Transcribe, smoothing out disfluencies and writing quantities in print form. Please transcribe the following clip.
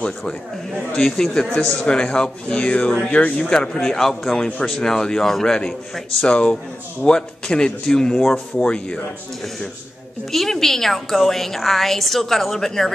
Publicly. Do you think that this is going to help you? You've got a pretty outgoing personality already. Right. So what can it do more for you? Even being outgoing, I still got a little bit nervous.